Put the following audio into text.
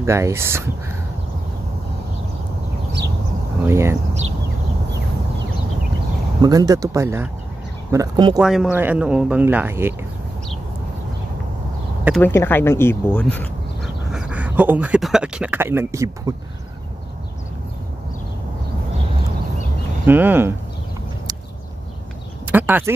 Guys. Oh, yan. Maganda to pala. Kumukuha yung mga ano, oh, bang lahi. Ito ba yung kinakain ng ibon? Oo nga, ito ang kinakain ng ibon. Ang asim.